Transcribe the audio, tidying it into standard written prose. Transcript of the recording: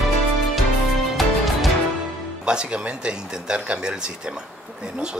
Básicamente es intentar cambiar el sistema. Nosotros